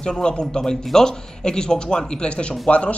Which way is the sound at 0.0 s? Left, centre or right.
Left.